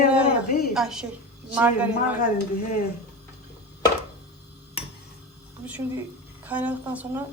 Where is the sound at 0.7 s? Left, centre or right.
Centre.